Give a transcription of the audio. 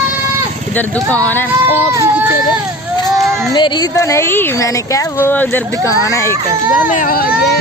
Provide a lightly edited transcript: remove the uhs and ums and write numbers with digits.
इधर दुकान है। मेरी तो नहीं, मैंने कहा वो उधर दुकान है एक।